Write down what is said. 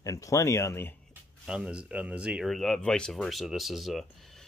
And plenty on the Z, or vice versa. This is a